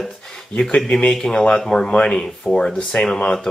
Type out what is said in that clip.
You could be making a lot more money for the same amount of